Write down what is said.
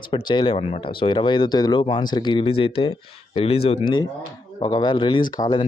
Expect చేయలేమన్నమాట. So 25వ తేదీలో ఆన్సర్కి release అయితే release అవుతుంది. ఒకవేళ రిలీజ్ కాలేదంటే.